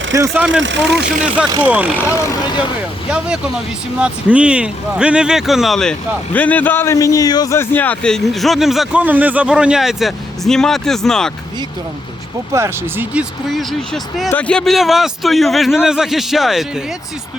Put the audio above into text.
Тим самим порушили закон. Я вам пред'явив. Я виконав 18. Так. Ні, ви не виконали. Так. Ви не дали мені його зазняти. Жодним законом не забороняється знімати знак. Віктор Анатолійович, по-перше, зійдіть з проїжджої частини. Так я біля вас стою, ви ж мене захищаєте. Я в жилетці стою.